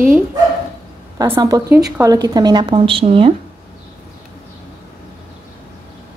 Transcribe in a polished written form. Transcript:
E passar um pouquinho de cola aqui também na pontinha.